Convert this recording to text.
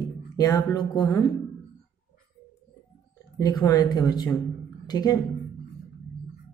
यह आप लोग को हम लिखवाए थे बच्चों, ठीक है।